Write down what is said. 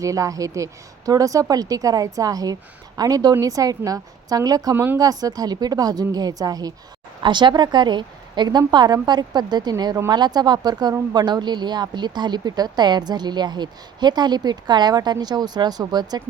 आहे ते थोडंसं पलटी करायचं आहे आणि दोन्ही साईडनं चांगलं खमंग असं थालीपीठ भाजून घ्यायचं आहे. अशा प्रकारे एकदम पारंपरिक पद्धतीने रुमालाचा वापर करून बनवलेली आपली थालीपीठं तयार झालेली आहेत. हे थालीपीठ काळ्या वाटाण्याच्या उसळासोबत, चटणी.